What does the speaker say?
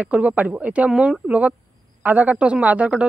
কৰিব পাৰিব। এতিয়া মোৰ লগত আধাৰ কাৰ্ডটো আছে, মই আধাৰ কাৰ্ডৰ।